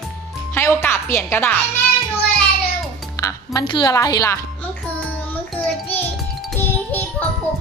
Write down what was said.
ให้โอกาสเปลี่ยนกระดาษ แม่ดูอะไรเร็ว อ่ะ มันคืออะไรล่ะ มันคือที่พอผูก